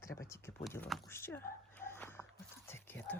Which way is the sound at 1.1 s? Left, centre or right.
Centre.